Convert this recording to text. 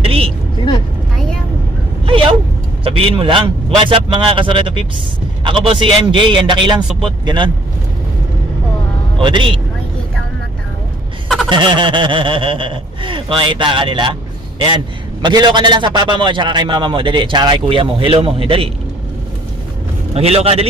Dali. Sige na. Ayaw. Ayaw. Sabihin mo lang. What's up mga Kasoreto Pips? Ako po si MJ, ang dakilang supot. Ganon. Oh. O, dali. Makikita ko mata ko. Makita ka nila. Ayan. Mag-hello ka na lang sa papa mo at saka kay mama mo. Dali. Tsaka kay kuya mo. Hello mo. Dali. Mag-hello ka, dali.